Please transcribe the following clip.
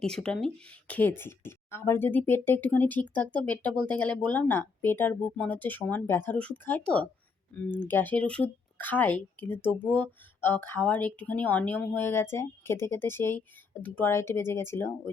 কিছুটা আমি খেয়েছি। আবার যদি পেটটা একটুখানি ঠিক থাকতো, পেটটা বলতে গেলে বললাম না, পেট আর বুক মনে হচ্ছে সমান। ব্যথার ওষুধ খাই তো, গ্যাসের ওষুধ খাই, কিন্তু তবুও খাওয়ার একটুখানি অনিয়ম হয়ে গেছে। খেতে খেতে সেই 2টো 2:30 বেজে গেছিলো। ওই।